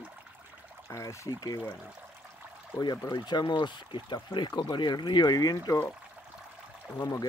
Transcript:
Así que bueno, hoy aprovechamos que está fresco para ir al río y viento. Nos vamos a quedar.